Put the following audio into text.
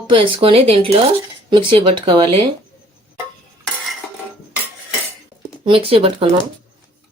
ఉప్పు వేసుకొని దీంట్లో మిక్సీ పట్టుకోవాలి. మిక్సీ పట్టుకుందాం.